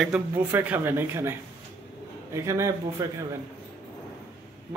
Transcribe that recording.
একদম বুফে খাবেন এখানে, এখানে বুফে খাবেন।